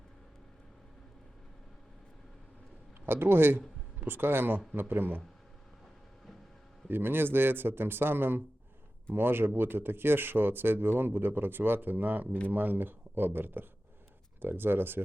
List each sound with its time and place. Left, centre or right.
3.1 s speech: right
6.8 s speech: right